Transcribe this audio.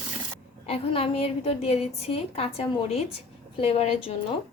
এখন আমি এর ভিতর দিয়ে দিচ্ছি কাঁচা মরিচ ফ্লেভারের জন্য।